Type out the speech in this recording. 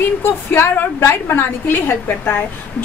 Skin को fair और bright बनाने के लिए हेल्प करता है।